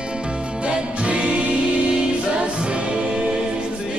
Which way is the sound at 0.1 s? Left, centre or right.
Right.